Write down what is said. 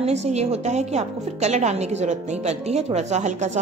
से ये होता है कि आपको फिर कलर डालने की ज़रूरत नहीं पड़ती है, थोड़ा सा हल्का सा।